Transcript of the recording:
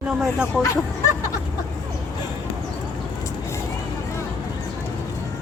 No, may nakulto.